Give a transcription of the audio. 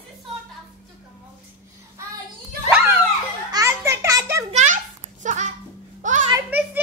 Sort of to come out. I'm the tiger, guys. So I missed.